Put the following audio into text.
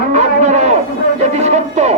আপনারা যেটি সত্য।